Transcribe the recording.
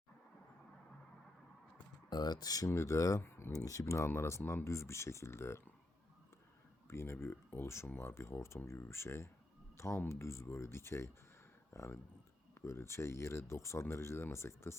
Evet, şimdi de iki binanın arasından düz bir şekilde yine bir oluşum var. Bir hortum gibi bir şey. Tam düz böyle dikey. Yani böyle şey yere 90 derece demesek de.